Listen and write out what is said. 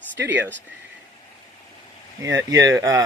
Studios. Yeah.